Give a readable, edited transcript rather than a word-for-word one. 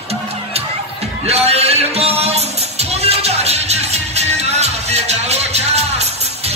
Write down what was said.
E aí, irmão? Humildade, disciplina, vida louca.